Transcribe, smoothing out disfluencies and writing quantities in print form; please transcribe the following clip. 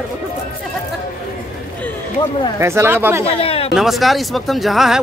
बहुत मजा आया। कैसा लगा बाबू? नमस्कार, इस वक्त हम जहाँ हैं।